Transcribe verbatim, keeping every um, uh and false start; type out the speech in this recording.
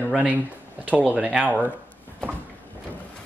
Running a total of an hour.